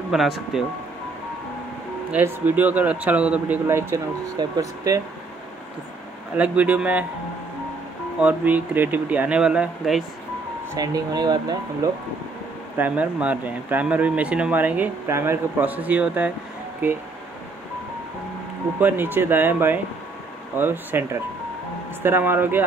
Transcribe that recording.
बना सकते हो। गाइस वीडियो अगर अच्छा लगा तो वीडियो को like, channel subscribe कर सकते हैं। तो अलग वीडियो में और भी क्रिएटिविटी आने वाला है। गाइस सैंडिंग होने के बाद में हम लोग प्राइमर मार रहे हैं। प्राइमर भी मशीन में मारेंगे। प्राइमर का प्रोसेस ये होता है कि ऊपर नीचे दाएं बाएं और सेंटर, इस तरह मारोगे।